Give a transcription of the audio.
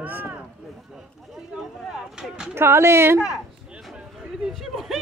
Call in.